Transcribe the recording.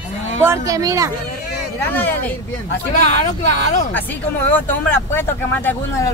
Porque mira. Mira, Nayeli. Así, claro, claro. Así como veo este hombre apuesto que más de algunos.